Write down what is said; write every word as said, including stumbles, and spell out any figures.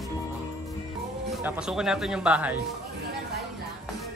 Kaya pasukin natin yung bahay.